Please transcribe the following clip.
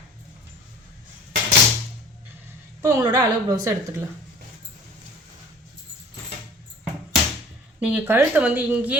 இப்போ உங்களோட அளவு ப்ளவுஸை எடுத்துக்கலாம். நீங்கள் கழுத்தை வந்து இங்கேயே